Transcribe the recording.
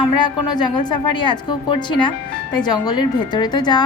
আমরা কোনো জঙ্গল সাফারি আজকেও করছি না, তাই জঙ্গলের ভেতরে তো যাওয়া।